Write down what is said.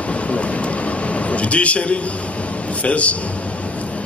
Judiciary first.